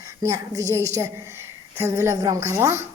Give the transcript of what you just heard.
Nie, widzieliście ten wylew bramkarza?